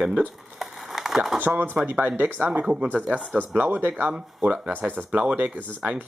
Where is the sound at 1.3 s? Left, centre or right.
Right.